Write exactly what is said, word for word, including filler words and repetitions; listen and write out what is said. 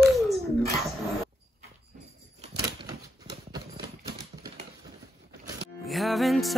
We haven't.